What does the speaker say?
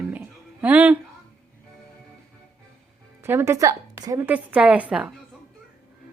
응? 잘못했어. 잘못했어. 잘했어.